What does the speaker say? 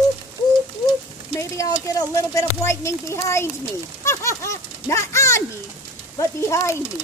Whoop, whoop, whoop. Maybe I'll get a little bit of lightning behind me. Not on me, but behind me.